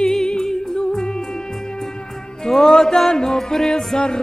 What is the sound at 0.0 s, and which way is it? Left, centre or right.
Music, centre.